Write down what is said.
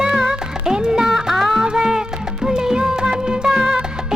என்ன ஆவ, புலியும் வந்தா.